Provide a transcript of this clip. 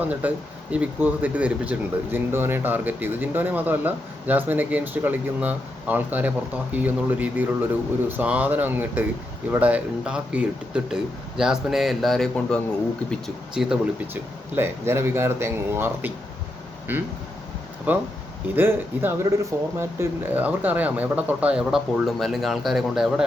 പറഞ്ഞിട്ട് ഈ big boss തെറ്റിദ്ധരിപ്പിച്ചിട്ടുണ്ട്. ജിന്റോനെ target ചെയ്ത്, ജിന്റോനെ മാത്രമല്ല ജാസ്മിൻ അഗെയിൻസ്റ്റ് കളിക്കുന്ന ആൾക്കാരെ പുറത്താക്കി എന്നുള്ള രീതിയിലുള്ളൊരു സാധനം അങ്ങോട്ട് ഇവിടെ ഉണ്ടാക്കി എടുത്തിട്ട് ജാസ്മിനെ എല്ലാവരെയും കൊണ്ടും അങ്ങ് ഊക്കിപ്പിച്ചു, ചീത്ത വിളിപ്പിച്ചു അല്ലേ, ജനവികാരത്തെ അങ്ങ് ഉണർത്തി. അപ്പോൾ ഇത് അവരുടെ ഒരു ഫോർമാറ്റ് അവർക്കറിയാം, എവിടെ തൊട്ടാ എവിടെ പൊള്ളും, അല്ലെങ്കിൽ ആൾക്കാരെ കൊണ്ട് എവിടെ.